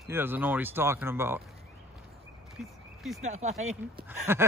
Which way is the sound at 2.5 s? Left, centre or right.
Centre.